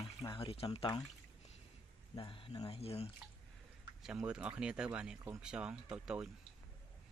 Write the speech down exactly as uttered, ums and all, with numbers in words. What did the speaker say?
បាទរៀបចំតង់បាទហ្នឹងហើយយើងចាំមើលទាំងអស់គ្នាទៅបាទនេះកូនខ្យងតូចតូច។